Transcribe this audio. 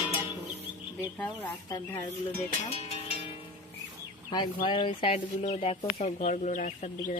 দেখো, দেখাও রাস্তার ধারগুলো দেখাও, আর ঘরের ওই সাইডগুলো দেখো, সব ঘরগুলো রাস্তার দিকে।